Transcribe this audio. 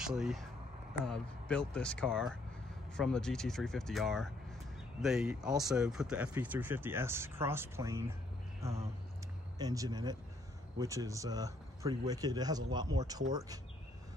Actually built this car from the GT350R. They also put the FP350S crossplane engine in it, which is pretty wicked. It has a lot more torque.